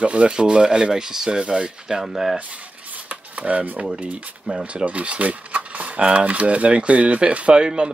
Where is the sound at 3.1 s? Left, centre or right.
Right.